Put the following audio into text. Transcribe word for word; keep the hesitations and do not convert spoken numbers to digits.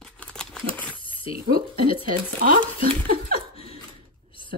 Let's see. Oop, and its head's off. So.